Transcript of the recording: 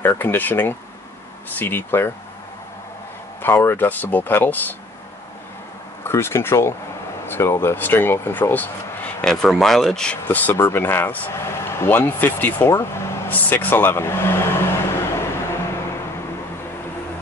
Air conditioning, CD player, power adjustable pedals, cruise control. It's got all the steering wheel controls. And for mileage, the Suburban has 154,611.